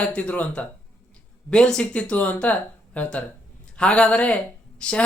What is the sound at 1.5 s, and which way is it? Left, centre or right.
Speech, centre.